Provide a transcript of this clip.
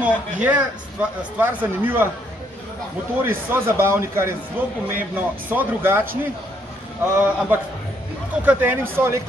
Je stvar zanimiva, motorji so zabavni, kar je zelo pomembno, so drugačni, ampak tako kot enim so električni.